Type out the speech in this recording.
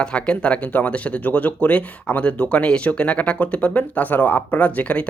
থাকেন তারা কিন্তু আমাদের সাথে যোগাযোগ করে আমাদের দোকানে এসেও কেনাকাটা করতে পারবেন। তাছাড়াও আপনারা যেখানেই